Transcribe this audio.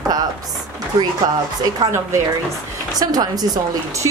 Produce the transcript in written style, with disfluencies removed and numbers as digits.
Cups, 3 cups. It kind of varies. Sometimes it's only 2.